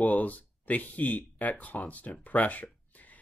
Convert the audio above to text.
The heat at constant pressure.